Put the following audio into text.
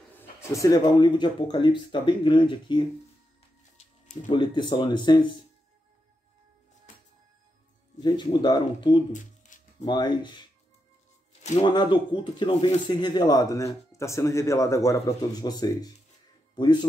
Se você levar um livro de Apocalipse, está bem grande aqui, eu vou ler Tessalonicenses. Gente, mudaram tudo, mas não há nada oculto que não venha a ser revelado, né? Está sendo revelado agora para todos vocês. Por isso,